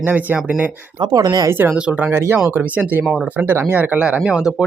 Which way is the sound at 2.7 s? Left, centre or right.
Right.